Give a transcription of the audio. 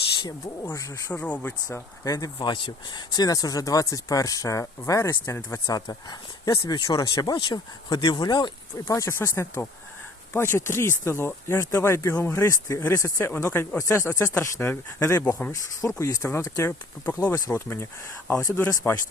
Ще, боже, що робиться? Я не бачив. Сьогодні у нас вже 21 вересня, не 20. Я собі вчора ще бачив, ходив, гуляв і бачив, щось не то. Бачу, тріснуло. Я ж давай бігом гризти. Гриз оце, воно оце страшне, не дай Бог, вам шкурку їсти, воно таке пекло весь рот мені. А оце дуже смачно.